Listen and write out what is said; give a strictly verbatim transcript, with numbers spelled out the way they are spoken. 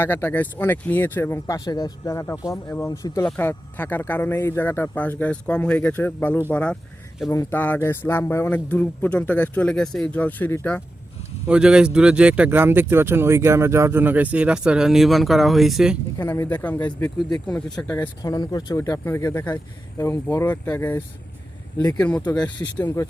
জায়গাটা গাইস অনেক নিয়েছে এবং পাশে গাইস জায়গাটা কম এবং শীতলক্ষা থাকার কারণে এই জায়গাটার পাশ গাইস কম হয়ে গেছে বালু ভরার এবং তা গাইস লম্বায় অনেক দূর পর্যন্ত গাইস চলে গেছে এই জলসিঁড়িটা। ওই যে গাইস দূরে যে একটা গ্রাম দেখতে পাচ্ছেন, ওই গ্রামে যাওয়ার জন্য গাইস এই রাস্তাটা নির্মাণ করা হয়েছে। এখানে আমি দেখলাম গাইস বেকু দিয়ে কোনো কিছু একটা গাইস খনন করছে, ওইটা আপনাদেরকে দেখাই। এবং বড় একটা গাইস লেকের মতো গাইস সিস্টেম করছে।